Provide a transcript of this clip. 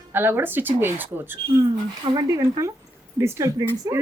అలా కూడా స్టిచ్చింగ్ చేయించుకోవచ్చు. అవండి వెనకాల డిజిటల్ ప్రింట్స్.